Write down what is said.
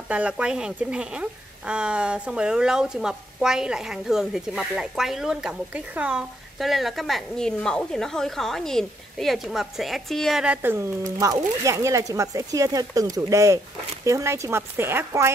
Toàn là quay hàng chính hãng, xong rồi lâu lâu chị Mập quay lại hàng thường thì chị Mập lại quay luôn cả một cái kho, cho nên là các bạn nhìn mẫu thì nó hơi khó nhìn. Bây giờ chị Mập sẽ chia ra từng mẫu, dạng như là chị Mập sẽ chia theo từng chủ đề. Thì hôm nay chị Mập sẽ quay.